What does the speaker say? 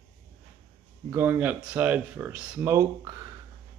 Going outside for a smoke.